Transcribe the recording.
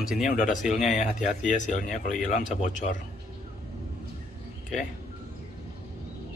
Sini udah ada sealnya ya, hati-hati ya sealnya, kalau hilang bisa bocor. Oke.